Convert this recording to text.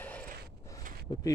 Would be